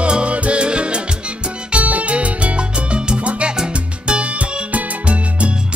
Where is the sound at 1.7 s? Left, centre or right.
Right.